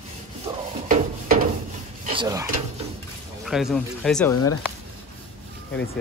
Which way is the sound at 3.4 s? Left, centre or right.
Centre.